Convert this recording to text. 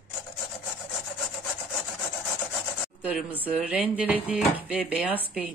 Rendeledik ve beyaz peynir.